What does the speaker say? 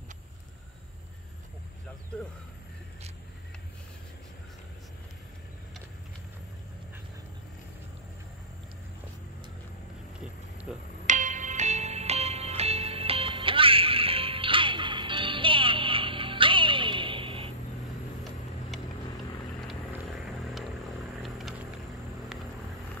Oh, lalu tu. Okay, go.